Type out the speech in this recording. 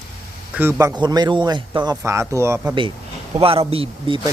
คือบางคนไม่รู้ไง ต้องเอาฝาตัวผ้าเบรกเพราะว่าเราบีบบีบไป